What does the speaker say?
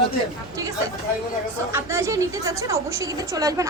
ঠিক আছে? So, আপনারা যে নিতে চাচ্ছেন অবশ্যই কিন্তু চলে আসবেন।